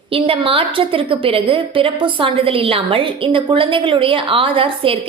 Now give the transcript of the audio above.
இந்த மாற்றத்திற்கு பிறகு பிறப்பு சான்றிதழ் இல்லாமல் இந்த குழந்தைகளுடைய ஆதார் சேர்க்கை.